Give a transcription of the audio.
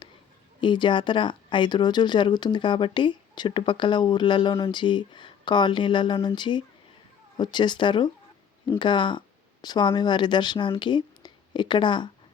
ఈ జాతర 5 రోజులు జరుగుతుంది కాబట్టి చుట్టుపక్కల ఊర్లలో నుంచి, కాలనీలలో నుంచి వచ్చేస్తారు ఇంకా స్వామివారి దర్శనానికి. ఇక్కడ.